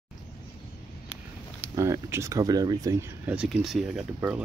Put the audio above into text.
Alright, just covered everything. As you can see, I got the burlap.